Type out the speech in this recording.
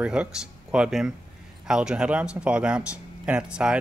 Hooks, quad beam, halogen headlamps and fog lamps, and at the side.